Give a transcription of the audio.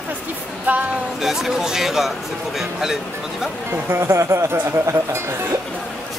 C'est pour rire, c'est pour rire. Allez, on y va?